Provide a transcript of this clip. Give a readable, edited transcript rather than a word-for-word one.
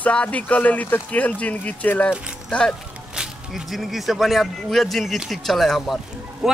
शादी कर लेली तऽ केहन जिंदगी चलि आयल। ई जिंदगी से बढ़िया उहे जिंदगी ठीक छलै हमर।